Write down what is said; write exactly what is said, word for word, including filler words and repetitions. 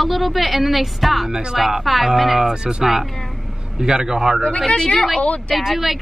A little bit, and then they stop And then they for like stop. five minutes. And it's Uh, so it's not, like, you gotta go harder. Well, because you're they do like, old, Dad. They do like.